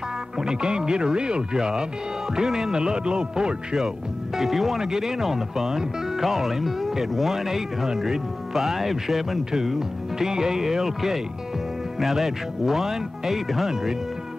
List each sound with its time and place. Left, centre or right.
0.4 s speech: centre
4.4 s speech: centre